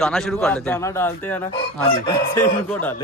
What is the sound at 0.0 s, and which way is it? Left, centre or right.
Speech, centre.